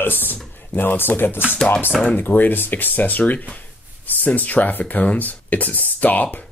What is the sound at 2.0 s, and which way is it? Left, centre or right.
Speech, left.